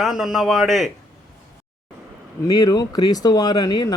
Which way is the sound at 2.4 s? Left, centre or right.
Left.